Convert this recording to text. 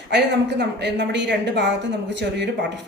അതിന് നമുക്ക് നമ്മുടെ ഈ രണ്ട് ഭാഗത്ത് നമുക്ക് ചെറിയൊരു ബട്ടർഫ്ലൈ.